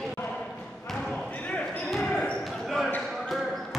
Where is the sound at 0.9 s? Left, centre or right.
Centre.